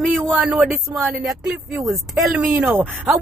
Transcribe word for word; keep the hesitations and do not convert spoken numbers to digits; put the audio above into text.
Me want know this morning, your Cliff Hughes, tell me now.